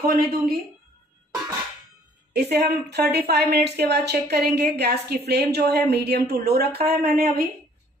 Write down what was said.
होने दूंगी। इसे हम 35 मिनट्स के बाद चेक करेंगे। गैस की फ्लेम जो है medium to low रखा है मैंने अभी।